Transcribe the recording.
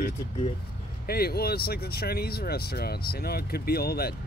Tasted good. Hey, well, it's like the Chinese restaurants. You know, it could be all that.